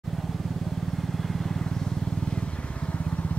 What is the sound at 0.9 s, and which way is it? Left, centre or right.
Vehicle, centre.